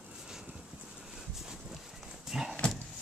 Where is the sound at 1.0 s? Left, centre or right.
Centre.